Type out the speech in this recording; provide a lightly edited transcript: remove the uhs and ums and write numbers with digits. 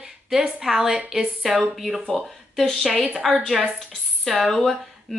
This palette is so beautiful. The shades are just so